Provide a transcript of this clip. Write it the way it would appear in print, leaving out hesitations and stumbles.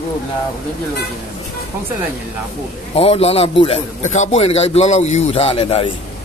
ကိုလာဟိုပြလို့ရှိရင်ဖုန်းဆက်လိုက်ရင်လာပို့တယ် ။ဩလာလာပို့တယ်။တခါပို့ရင်တခါဘယ်လောက်လောက်ယူထားလဲဒါတွေ။